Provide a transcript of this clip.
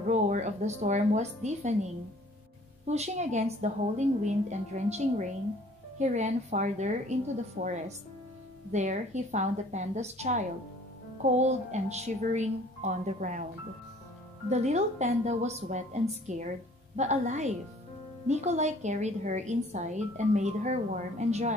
Roar of the storm was deafening. Pushing against the howling wind and drenching rain, he ran farther into the forest. There he found the panda's child, cold and shivering on the ground. The little panda was wet and scared, but alive. Nikolai carried her inside and made her warm and dry.